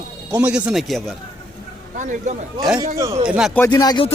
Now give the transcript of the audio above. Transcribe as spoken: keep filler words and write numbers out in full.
কমে গেছে নাকি আবার? হ্যাঁ? না, কয়দিন আগেও তো।